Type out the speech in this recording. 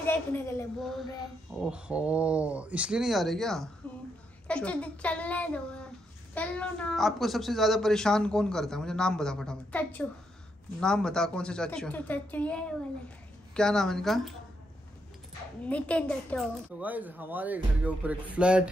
देखने के लिए बोल रहे हैं। ओहो, इसलिए नहीं जा रहे क्या? चाचू चलने दो, चलो ना। आपको सबसे ज्यादा परेशान कौन करता है? मुझे नाम बता फटाफट। चाचू। नाम बता, कौन से चाचू? चाचू, चाचू ये वाले। क्या नाम है इनका? नितिन चाचू। तो गाइस हमारे घर के ऊपर एक फ्लैट।